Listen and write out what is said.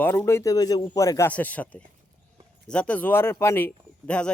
ঘর উঠাইতে হবে যে উপরে গাছের সাথে, যাতে জোয়ারের পানি দেখা যায়।